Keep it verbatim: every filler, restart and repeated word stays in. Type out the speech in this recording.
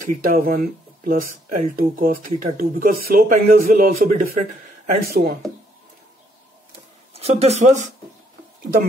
theta one plus L two cos theta two, because slope angles will also be different, and so on. So this was the